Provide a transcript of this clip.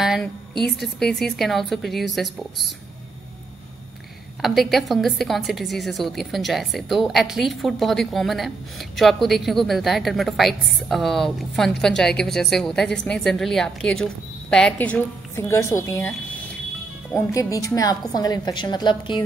And yeast species can also produce the spores. अब देखते हैं फंगस से कौन सी डिजीजेस होती है, फंजाई से। तो एथलीट फुट बहुत ही कॉमन है जो आपको देखने को मिलता है, डर्मेटोफाइट्स फंजाई की वजह से होता है, जिसमें जनरली आपके जो पैर के जो फिंगर्स होती हैं उनके बीच में आपको फंगल इन्फेक्शन, मतलब कि